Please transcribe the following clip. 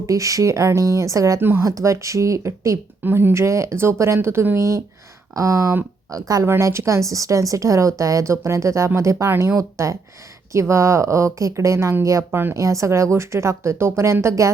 छोटीशी आणि सगळ्यात महत्त्वाची टीप म्हणजे जोपर्यंत तुम्ही कालवणाची कन्सिस्टन्सी ठरवताय, जोपर्यंत त्यामध्ये पाणी ओतताय किंवा खेकडे नांगे आपण ह्या सगळ्या गोष्टी टाकतोय, तोपर्यंत गॅस.